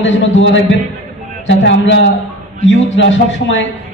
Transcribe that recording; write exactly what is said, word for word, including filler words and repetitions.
আমাদের জন্য দোয়া রাখবেন, যাতে আমরা ইউথরা সবসময়।